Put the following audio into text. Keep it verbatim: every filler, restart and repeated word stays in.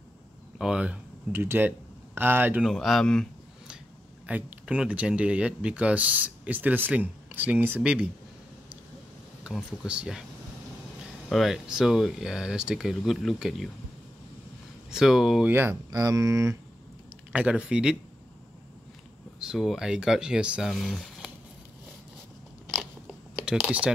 Or dudette. I don't know. Um, I don't know the gender yet because it's still a sling. Sling is a baby. Come on, focus. Yeah. Alright, so yeah, let's take a good look at you. So yeah, um, I gotta feed it. So I got here some Turkestan.